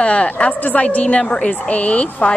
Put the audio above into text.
Asta's ID number is A5.